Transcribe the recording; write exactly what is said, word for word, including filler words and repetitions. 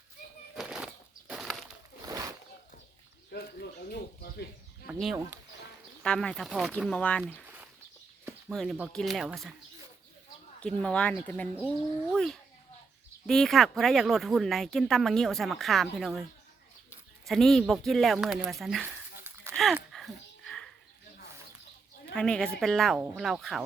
บักงิ้ว ตามให้ถ้าพอกินเมื่อวานนี่ มื้อนี่บอกกินแล้วว่าซั่น กินเมื่อวานนี่แต่แม่นอุ้ย ดีค่ะเพราะได้อยากลดหุ่นนะกินตำบักงิ้วใส่มะขามพี่น้องเอ้ย ชะนี่บอกกินแล้วมื้อนี่ว่าซั่น ทางนี้ก็สิเป็นเหล้าเหล้าขาว